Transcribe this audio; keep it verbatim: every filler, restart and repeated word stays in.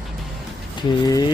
Okay.